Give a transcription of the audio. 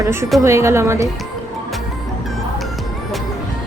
ফটোশ্যুটও হয়ে গেল আমাদের।